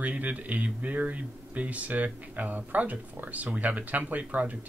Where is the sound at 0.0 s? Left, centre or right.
Right.